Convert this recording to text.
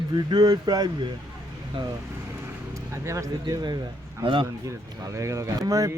Video পাইবে। Video পাইবা। ভালো হয়ে গেল। আমার।